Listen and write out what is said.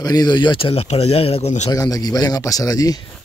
He venido yo a echarlas para allá y ahora cuando salgan de aquí vayan a pasar allí.